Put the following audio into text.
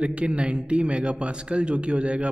रखिए 90 मेगापास्कल, जो कि हो जाएगा।